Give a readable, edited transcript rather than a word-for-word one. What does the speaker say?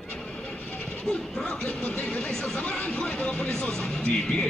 Будь проклят тот день, когда я сел за баранку этого пылесоса! Теперь.